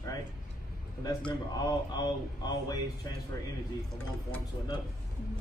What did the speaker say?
Right? So let's remember, all waves transfer energy from one form to another.